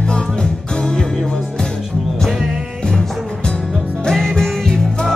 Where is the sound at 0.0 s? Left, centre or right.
Left.